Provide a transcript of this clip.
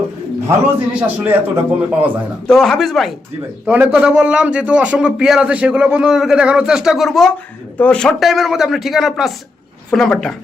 ভালো জিনিস আসলে এতটা কমে পাওয়া যায় না। তো হাফিজ ভাই, জি ভাই। তো অনেক কথা বললাম, যেহেতু অসংখ্য পেয়ার আছে সেগুলো বন্ধুদেরকে দেখানোর চেষ্টা করব। তো শর্ট টাইমের মধ্যে আপনার ঠিকানা প্লাস ফোন নাম্বারটা।